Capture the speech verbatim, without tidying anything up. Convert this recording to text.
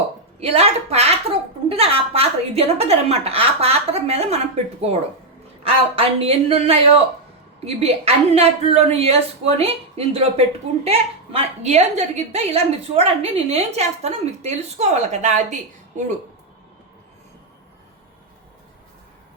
ఇలాంటి పాత్ర ఒకటి ఉంటుంది. ఆ పాత్ర ఇది ఇనపది అనమాట. ఆ పాత్ర మీద మనం పెట్టుకోవడం. అన్ని ఎన్ని ఉన్నాయో ఇవి అన్నిటిలోనూ వేసుకొని ఇందులో పెట్టుకుంటే మన ఏం జరిగిద్దో ఇలా మీరు చూడండి. నేనేం చేస్తానో మీకు తెలుసుకోవాలి కదా. అది ఇప్పుడు.